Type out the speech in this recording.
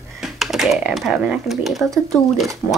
Okay, I'm probably not going to be able to do this one.